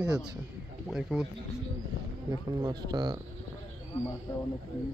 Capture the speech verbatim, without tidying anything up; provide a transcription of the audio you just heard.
আচ্ছা, দেখুন মাছটা। মাছটা অনেক।